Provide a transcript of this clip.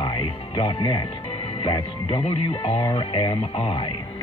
.net. That's WRMI.